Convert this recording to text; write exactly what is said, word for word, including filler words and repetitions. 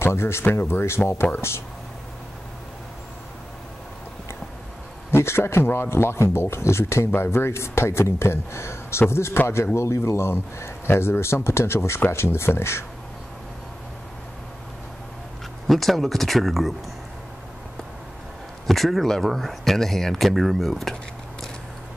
Plunger and spring are very small parts. The extracting rod locking bolt is retained by a very tight fitting pin, so for this project we'll leave it alone as there is some potential for scratching the finish. Let's have a look at the trigger group. The trigger lever and the hand can be removed.